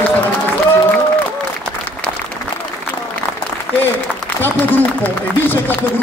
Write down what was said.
Questa manifestazione e capogruppo e vice capogruppo.